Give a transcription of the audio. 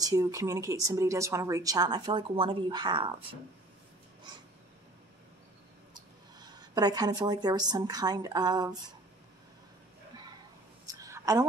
To communicate. Somebody does want to reach out, and I feel like one of you have. But I kind of feel like there was some kind of, I don't